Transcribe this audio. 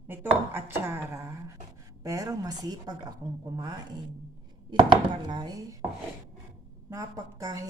Nitong atsara, pero masipag akong kumain. Ito pala'y napagkahi.